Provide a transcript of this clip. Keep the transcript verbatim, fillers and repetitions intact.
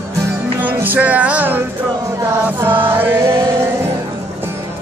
Non c'è altro da fare.